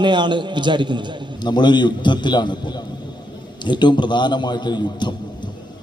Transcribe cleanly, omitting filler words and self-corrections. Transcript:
തന്നെയാണ് വിചാരിക്കുന്നത്. നമ്മളൊരു യുദ്ധത്തിലാണ് ഇപ്പോൾ. ഏറ്റവും പ്രധാനമായിട്ടൊരു യുദ്ധം.